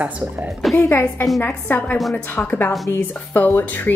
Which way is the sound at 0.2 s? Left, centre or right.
Centre.